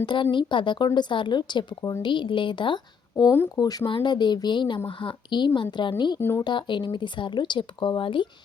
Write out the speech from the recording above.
మంత్రాన్ని 11 సార్లు చెప్పుకోండి. లేదా ఓం కూష్మాండ దేవ్యై నమః ఈ మంత్రాన్ని 108 సార్లు చెప్పుకోవాలి.